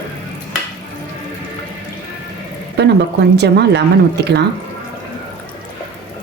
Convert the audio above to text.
இப்போ நம்ம கொஞ்சமாக லெமன் ஊற்றிக்கலாம்.